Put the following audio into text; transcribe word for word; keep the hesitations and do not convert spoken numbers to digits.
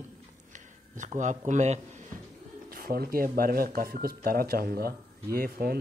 इसको आपको मैं फ़ोन के बारे में काफ़ी कुछ बताना चाहूँगा। ये फ़ोन।